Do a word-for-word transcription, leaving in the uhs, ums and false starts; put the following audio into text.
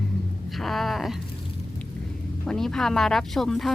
ค่ะ วันนี้พามารับชมเท่า